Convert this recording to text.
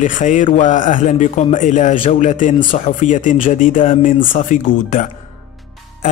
خير، وأهلا بكم إلى جولة صحفية جديدة من صافي جود.